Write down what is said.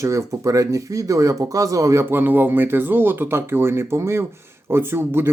В попередніх відео я показував, я планував мити золото, так його і не помив. Оцю будемо.